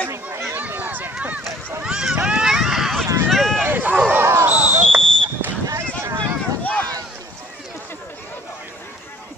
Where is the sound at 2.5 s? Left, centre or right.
Centre.